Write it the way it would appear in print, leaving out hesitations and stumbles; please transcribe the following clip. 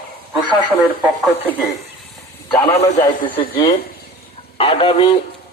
প্রশাসনের পক্ষ থেকে জানানো যাইতেছে যে আগামী।